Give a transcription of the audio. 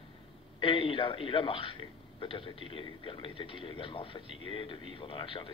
Et il a marché. Peut-être était-il également fatigué de vivre dans la chambre.